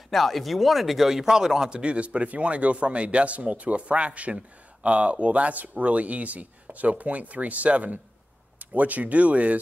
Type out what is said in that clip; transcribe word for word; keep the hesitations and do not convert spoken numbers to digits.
Now, if you wanted to go, you probably don't have to do this, but if you want to go from a decimal to a fraction, uh, well, that's really easy. So point three seven, what you do is